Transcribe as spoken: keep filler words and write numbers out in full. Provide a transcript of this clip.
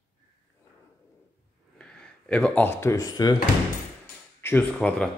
Evi altı üstü iki yüz kvadratdır.